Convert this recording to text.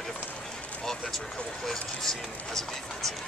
Different offense or a couple plays that you've seen as a defense.